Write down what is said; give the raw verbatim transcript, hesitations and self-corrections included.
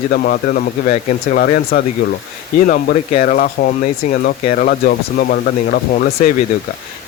ചെയ്താൽ മാത്രമേ നമുക്ക് വേക്കൻസികൾ അറിയാൻ സാധിക്കുകയുള്ളൂ. ഈ number Kerala home nursing എന്നോ കേരള ജോബ്സ് എന്നോ പറഞ്ഞിട്ട് നിങ്ങളുടെ ഫോണിൽ സേവ് ചെയ്ത് വെക്കുക.